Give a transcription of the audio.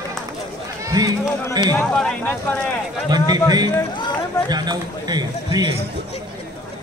3-8. Bunty 3, Jadav 8, 3-8.